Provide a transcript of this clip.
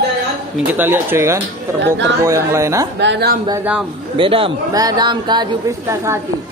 Ini kita lihat cuy kan, kerbau-kerbau yang lain ah. Badam, badam. Bedam. Badam kaju pista khati.